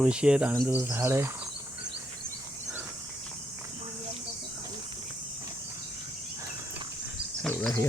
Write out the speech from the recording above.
तुळशी आहेत, आनंदाचं झाड आहे. हे बघा, हे.